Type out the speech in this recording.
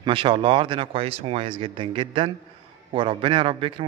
ما شاء الله عرضنا كويس ومميز جدا جدا، وربنا يا رب يكرم.